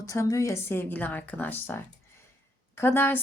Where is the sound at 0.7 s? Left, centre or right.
Left.